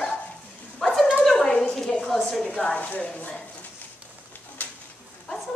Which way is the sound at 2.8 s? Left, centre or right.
Left.